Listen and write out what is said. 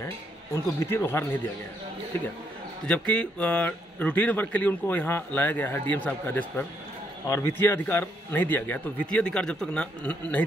उनको वित्तीय व्यवहार नहीं दिया गया है, ठीक है। तो जबकि रूटीन वर्क के लिए उनको यहाँ लाया गया है डीएम साहब के आदेश पर, और वित्तीय अधिकार नहीं दिया गया। तो वित्तीय अधिकार जब तक नहीं।